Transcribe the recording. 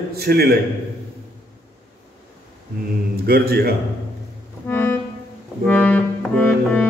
છેલ્લી લાઈન ગરજી. હા.